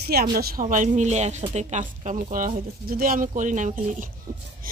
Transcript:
আমরা সবাই মিলে একসাথে কাজ কাম করা হইতেছে, যদিও আমি করি না, আমি খালি।